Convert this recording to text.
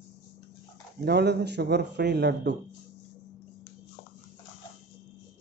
Develop the sugar-free laddu.